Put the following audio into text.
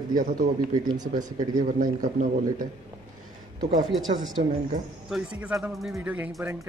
दिया था तो अभी पेटीएम से पैसे कट गए, वरना इनका अपना वॉलेट है। तो काफ़ी अच्छा सिस्टम है इनका। तो इसी के साथ हम अपनी वीडियो यहीं पर एंड।